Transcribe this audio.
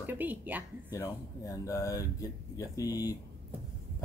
Could be, yeah. You know, and get the